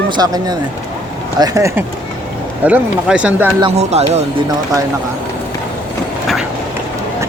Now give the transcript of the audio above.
Mo sa akin yan eh. Ay, alam, naka 100 lang ho tayo. Hindi na ho tayo naka.